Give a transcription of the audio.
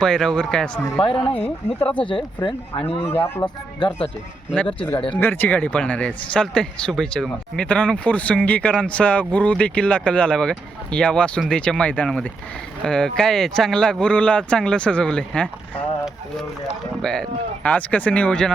पायरा वगैरे काय असणार आहे? पायरा नाही, मित्राचाच आहे, फ्रेंड, आणि हे आपला घरचाच आहे, म्हणजे घरचीच गाडी असते. घरची गाडी पळणार आहे. चालतंय, शुभेच्छा तुम्हाला. मित्रांनो, फुरसुंगीकरांचा गुरु देखील दाखल झाला बघा या वासुंदेच्या मैदानामध्ये. काय चांगला गुरुला चांगलं सजवलंय हा. बर, आज कसं नियोजन?